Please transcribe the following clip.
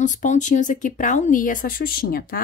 Uns pontinhos aqui pra unir essa xuxinha, tá?